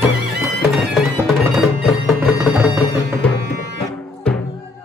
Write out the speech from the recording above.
(no speech)